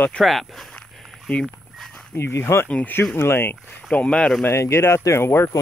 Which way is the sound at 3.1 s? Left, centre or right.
Left.